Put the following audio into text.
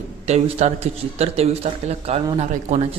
23 तारखेची. तर 23 तारखेला काय होणार आहे, कोणाची?